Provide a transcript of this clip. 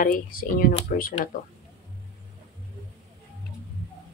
Sa inyo ng person na to.